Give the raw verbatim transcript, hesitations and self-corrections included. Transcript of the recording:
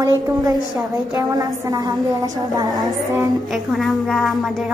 আলাইকুম গাইস, সবাই কেমন আছেন? আলহামদুলিল্লাহ সবাই ভালো আছেন। এখন আমরা আমাদের।